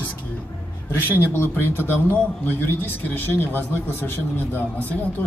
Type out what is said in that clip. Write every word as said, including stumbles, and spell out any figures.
Решение было принято давно, но юридическое решение возникло совершенно недавно. Сергей Анатольевич.